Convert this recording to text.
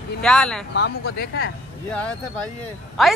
क्या हाल है? मामू को देखा है? ये आए थे भाई, ये। आए।